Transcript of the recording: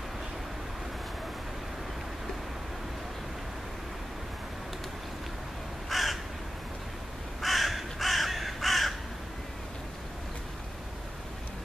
(no speech)